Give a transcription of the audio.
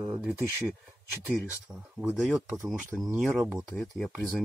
2400 выдает, потому что не работает. Я при замене.